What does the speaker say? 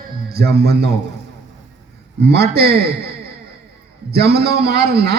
જમનો. માટે જમનો માર ના.